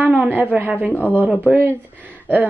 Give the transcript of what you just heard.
On ever having a lot of birds.